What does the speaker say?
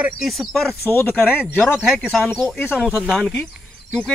इस पर शोध करें, जरूरत है किसान को इस अनुसंधान की, क्योंकि।